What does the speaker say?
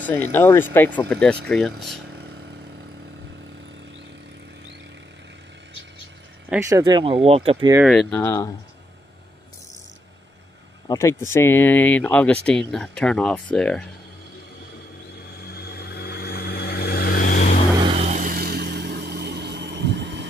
See, no respect for pedestrians. Actually, I think I'm going to walk up here and I'll take the St. Augustine turnoff there.